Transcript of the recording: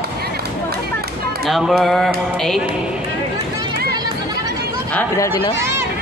Number 8. Ha? Penalty na?